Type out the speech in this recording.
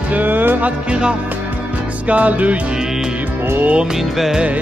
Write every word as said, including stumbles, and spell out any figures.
At kraft skal du gi på min vei.